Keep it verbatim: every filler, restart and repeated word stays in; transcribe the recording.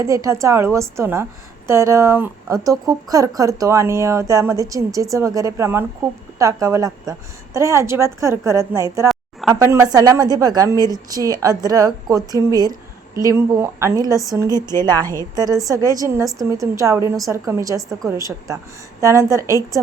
देठाचा आळू असतो ना, तर तो खूप खरखरतो आणि त्यामध्ये चिंचेचं वगैरे प्रमाण खूप टाकावं लागतं, तर हे अजिबात खरखरत नाही. तर आपण मसाल्यामध्ये बघा मिरची, अद्रक, कोथिंबीर, लिंबू आणि लसूण घेतलेला आहे. तर सगळे जिन्नस तुम्ही तुमच्या आवडीनुसार कमी जास्त करू शकता. त्यानंतर एक चमचा.